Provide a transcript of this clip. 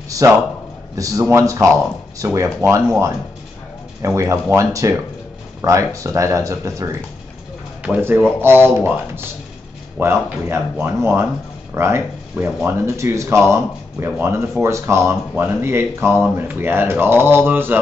So this is the ones column. So we have 1, 1, and we have 1, 2, right? So that adds up to 3. What if they were all ones? Well, we have 1, 1, right? We have 1 in the twos column, we have 1 in the fours column, 1 in the 8 column, and if we added all those up,